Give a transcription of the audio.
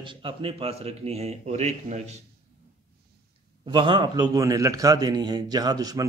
अपने पास रखनी है और एक नक्श वहाँ आप लोगों ने लटका देनी है जहाँ दुश्मन।